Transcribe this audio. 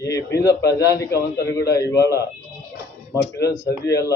ఈ బీద ప్రజానికం అంతా కూడా ఇవాళ మా పిల్లలు చదివేలా.